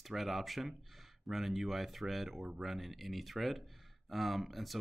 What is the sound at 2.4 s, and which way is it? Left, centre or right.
Speech, centre.